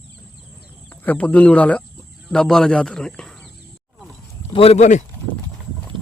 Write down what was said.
రేపు పొద్దున్న చూడాలి డబ్బాల జాతరని. పోని పోని.